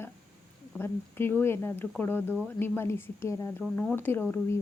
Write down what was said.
ಒಂದು ಕ್ಲೂ ಏನಾದರೂ ಕೊಡೋದು, ನಿಮ್ಮ ಅನಿಸಿಕೆ ಏನಾದರೂ ನೋಡ್ತಿರೋರು.